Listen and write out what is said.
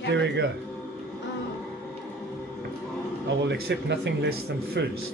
There we go. I will accept nothing less than first.